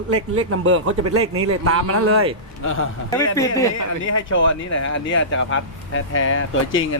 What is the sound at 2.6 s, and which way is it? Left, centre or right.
Speech, left.